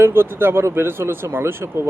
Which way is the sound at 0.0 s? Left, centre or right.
Right.